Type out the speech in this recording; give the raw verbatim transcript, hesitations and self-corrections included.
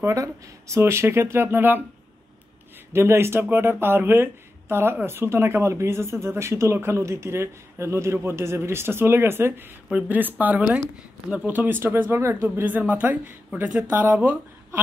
Quarter. So সেক্ষেত্রে আপনারা Demra staff quarter পার হয়ে তারা সুলতানা কামাল ব্রিজ আছে, যেটা শীতলক্ষ্যা নদীর তীরে, নদীর উপর দিয়ে যে ব্রিজটা চলে গেছে, ওই ব্রিজ পার হলেই আপনার প্রথম স্টপেজ পড়বে একদম ব্রিজের মাথায়, ওটা হচ্ছে তারাবো।